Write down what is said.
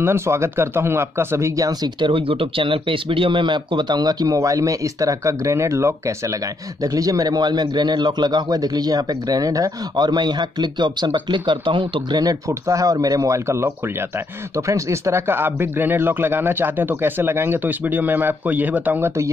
स्वागत करता हूं आपका सभी ज्ञान सीखते रहो यूट्यूब चैनल पे। इस वीडियो में मैं आपको बताऊंगा कि मोबाइल में इस तरह का ग्रेनेड लॉक कैसे लगाएं। देख लीजिए मेरे मोबाइल में ग्रेनेड लॉक लगा हुआ है, देख लीजिए यहाँ पे ग्रेनेड है और मैं यहाँ क्लिक के ऑप्शन पर क्लिक करता हूँ तो ग्रेनेड फूटता है और मेरे मोबाइल का लॉक खुल जाता है। तो फ्रेंड्स इस तरह का आप भी ग्रेनेड लॉक लगाना चाहते हैं तो कैसे लगाएंगे, तो इस वीडियो में मैं आपको यही बताऊंगा। तो ये